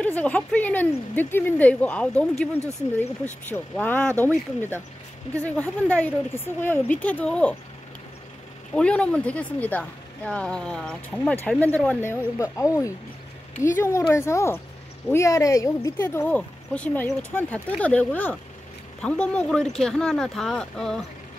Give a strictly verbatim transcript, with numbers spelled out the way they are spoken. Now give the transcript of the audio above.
스트레스가 확 풀리는 느낌인데 이거 아우 너무 기분 좋습니다. 이거 보십시오. 와, 너무 이쁩니다. 그래서 이거 화분 다이로 이렇게 쓰고요. 요 밑에도 올려놓으면 되겠습니다. 야, 정말 잘 만들어 왔네요. 이거 뭐, 아우, 이중으로 해서 위아래 여기 밑에도 보시면 이거 천 다 뜯어내고요. 방범목으로 이렇게 하나하나 다 어,